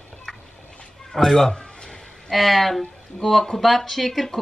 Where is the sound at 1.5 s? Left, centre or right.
Centre.